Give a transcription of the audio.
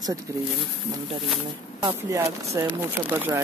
20 гривен мандарины. Вафли акция, муж обожает.